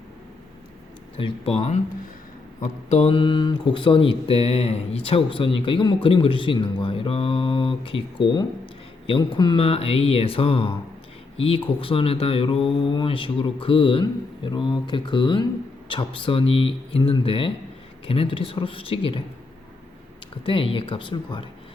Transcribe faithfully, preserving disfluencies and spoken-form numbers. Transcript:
자, 육 번. 어떤 곡선이 있대. 이 차 곡선이니까 이건 뭐 그림 그릴 수 있는 거야. 이렇게 있고 영, a에서 이 곡선에다 이런 식으로 그은, 이렇게 그은 접선이 있는데 걔네들이 서로 수직이래. 그때 a의 값을 구하래.